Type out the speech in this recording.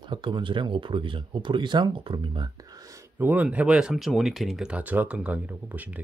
합금 원소량 5% 기준, 5% 이상, 5% 미만. 요거는 해봐야 3.5니켈이니까 다 저합금 강이라고 보시면.